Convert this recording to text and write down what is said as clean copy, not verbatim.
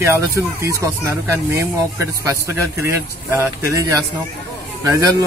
ఆలోచనలు తీసుకొస్తున్నారు. కానీ మేము ఒక్కటి స్పష్టంగా తెలియజేస్తున్నాం, ప్రజల్లో.